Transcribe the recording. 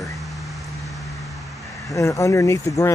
And underneath the ground.